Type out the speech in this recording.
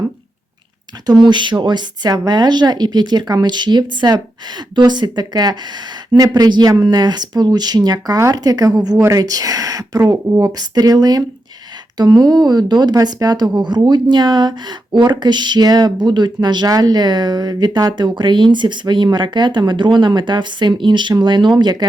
Тому що ось ця вежа і п'ятірка мечів — це досить таке неприємне сполучення карт, яке говорить про обстріли. Тому до 25 грудня орки ще будуть, на жаль, вітати українців своїми ракетами, дронами та всім іншим лайном, яке